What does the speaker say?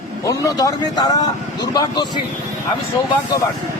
অন্য ধর্মে তারা দুর্ভাগ্যশীল, আমি সৌভাগ্যবান।